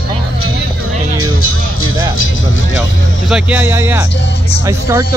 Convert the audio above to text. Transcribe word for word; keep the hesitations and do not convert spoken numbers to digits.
car. Can you do that? You know, he's like, yeah, yeah, yeah. I start the